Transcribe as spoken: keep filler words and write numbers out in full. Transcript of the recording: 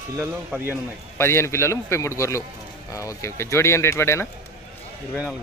పిల్లలు పదిహేను ఉన్నాయి. పదిహేను పిల్లలు, ముప్పై మూడు గొర్రెలు. ఓకే ఓకే జోడి ఏం రేట్ పడ్డానా? ఇరవై నాలుగు.